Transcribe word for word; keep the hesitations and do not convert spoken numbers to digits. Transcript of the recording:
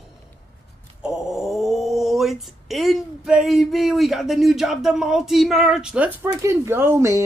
Oh, it's in, baby. We got the new Drop the Multi merch. Let's freaking go, man.